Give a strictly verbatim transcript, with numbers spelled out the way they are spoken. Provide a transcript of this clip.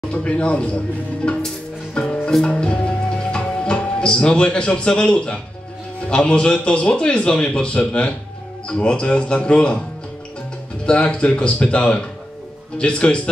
To pieniądze. Znowu jakaś obca waluta. A może to złoto jest wam niepotrzebne? Złoto jest dla króla. Tak, tylko spytałem. Dziecko jest